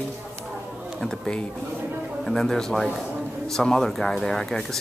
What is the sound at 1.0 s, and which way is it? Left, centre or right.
Speech, centre.